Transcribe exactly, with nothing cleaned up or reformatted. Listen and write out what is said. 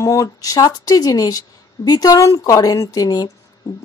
মোট সাতটি জিনিস বিতরণ করেন তিনি।